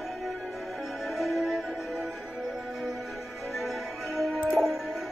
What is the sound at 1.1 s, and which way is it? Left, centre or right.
Music, centre.